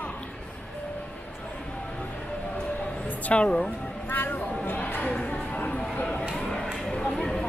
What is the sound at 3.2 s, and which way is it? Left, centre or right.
Speech, left.